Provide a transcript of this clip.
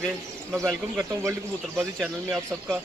मैं welcome करता हूँ वर्ल्ड कबूतरबाजी चैनल में आप सबका।